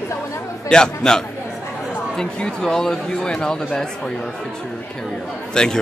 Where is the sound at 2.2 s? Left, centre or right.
Centre.